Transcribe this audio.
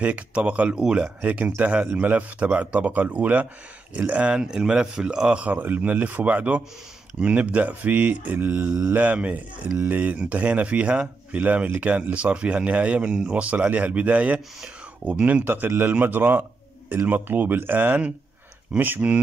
هيك الطبقة الأولى، هيك انتهى الملف تبع الطبقة الأولى. الآن الملف الآخر اللي بنلفه بعده بنبدأ في اللامة اللي انتهينا فيها، في اللامة اللي صار فيها النهاية بنوصل عليها البداية، وبننتقل للمجرى المطلوب الآن. مش.